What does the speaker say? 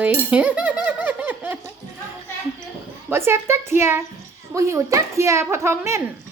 ย บ่แซ่บจักเทียบ่หิวจักเทียพอท้องแน่น